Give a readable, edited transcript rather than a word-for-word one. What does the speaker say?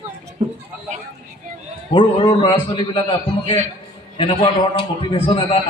সৰু সৰু ল'ৰা ছোৱালীবিলাক আপোনালোকে এনেকুৱা ধৰণৰ মটিভেশ্যন এটা।